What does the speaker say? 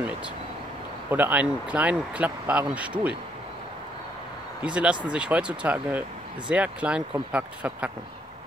Mit oder einen kleinen klappbaren Stuhl. Diese lassen sich heutzutage sehr klein kompakt verpacken.